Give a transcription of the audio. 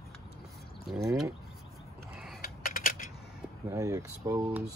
All right. Now you expose.